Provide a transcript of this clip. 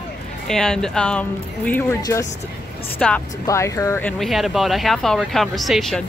And we were just stopped by her, and we had about a half hour conversation.